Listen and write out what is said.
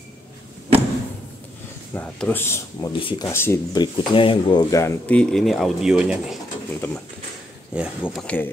Nah, terus modifikasi berikutnya yang gue ganti ini audionya nih teman-teman. Ya, gue pakai.